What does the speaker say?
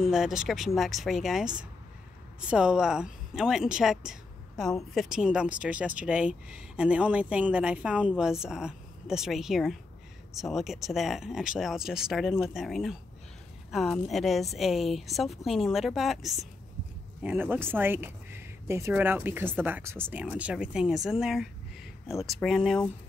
In the description box for you guys. So I went and checked about 15 dumpsters yesterday, and the only thing that I found was this right here. So we'll get to that. Actually, I'll just start in with that right now. It is a self-cleaning litter box, and it looks like they threw it out because the box was damaged. Everything is in there. It looks brand new.